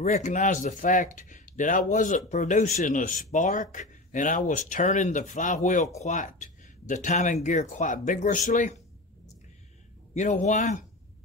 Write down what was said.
Recognize the fact that I wasn't producing a spark and I was turning the flywheel the timing gear quite vigorously. You know why?